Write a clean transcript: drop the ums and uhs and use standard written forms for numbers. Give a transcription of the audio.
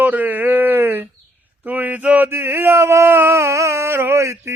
রে, তুই যদি আমার হইতি।